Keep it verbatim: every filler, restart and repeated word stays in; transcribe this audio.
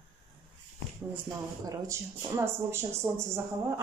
Не знаю, короче. У нас, в общем, солнце заховало.